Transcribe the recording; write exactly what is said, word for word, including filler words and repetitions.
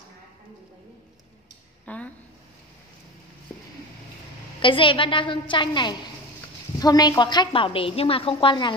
Đó. Cái dề Vanda hương chanh này, hôm nay có khách bảo để nhưng mà không qua nhà.